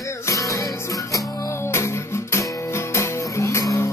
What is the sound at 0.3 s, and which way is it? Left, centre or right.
Music, left.